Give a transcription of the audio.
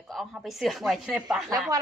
ก็เอาเฮาไปเสื่องไว้อยู่ในป่า แล้วพอ